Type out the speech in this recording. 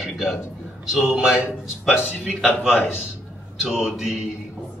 Regard. So my specific advice to the